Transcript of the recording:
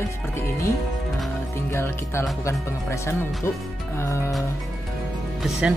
Seperti ini, tinggal kita lakukan pengepresan untuk desain.